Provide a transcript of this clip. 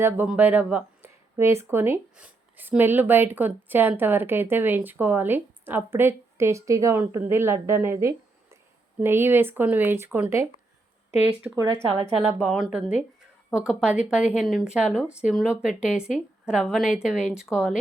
బొంబాయి రవ్వ వేసుకొని స్మెల్ బయటకు వచ్చేంత వరకు అయితే వేయించుకోవాలి. అప్పుడే టేస్టీగా ఉంటుంది లడ్డు అనేది. నెయ్యి వేసుకొని వేయించుకుంటే టేస్ట్ కూడా చాలా చాలా బాగుంటుంది. ఒక 10-15 నిమిషాలు సిమ్లో పెట్టేసి రవ్వనైతే వేయించుకోవాలి.